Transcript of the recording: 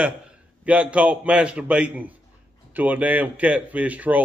Got caught masturbating to a damn catfish troll.